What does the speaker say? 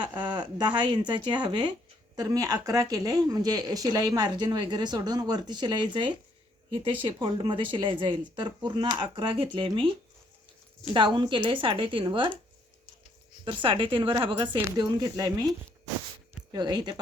10 इंचाचे हवे, तर मी 11 केले, म्हणजे शिलाई मार्जिन वगैरे सोडून वरती शिलाई जाईल, इथे फोल्डमध्ये शिलाई जाईल, तर पूर्ण 11 घेतले मी. डाऊन केले 3.5वर, तर 3.5वर हा बघा सेप देऊन घेतला आहे मी. हे बघा इथे.